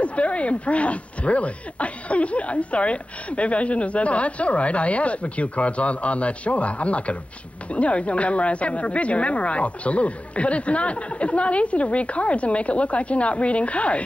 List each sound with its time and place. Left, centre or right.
0.0 s speech: left